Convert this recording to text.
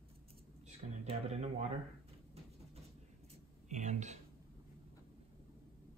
Just gonna dab it in the water and